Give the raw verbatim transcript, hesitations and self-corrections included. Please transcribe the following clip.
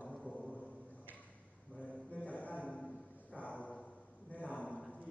มั่นคงด้วยนะครับ เนื่องจากท่านกล่าวแนะนำที่